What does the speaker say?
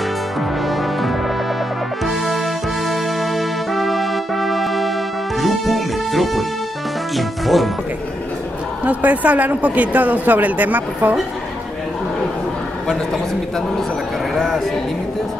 Grupo Metrópoli informa. Okay. ¿Nos puedes hablar un poquito sobre el tema, por favor? Bueno, estamos invitándolos a la carrera Sin Límites.